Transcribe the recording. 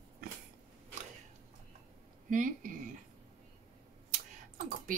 That could be.